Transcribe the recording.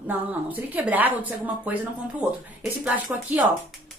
Não, não, não. Se ele quebrar, acontecer alguma coisa, eu não compro outro. Esse plástico aqui, ó,